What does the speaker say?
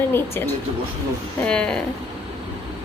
নিচের। নিচে বসানো। হ্যাঁ।